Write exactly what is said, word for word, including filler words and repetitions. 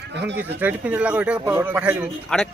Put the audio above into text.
এখন কি ট্রেড পিঞ্জরা লাগা, ওইটাকে পাঠিয়ে দেবো। আরেক।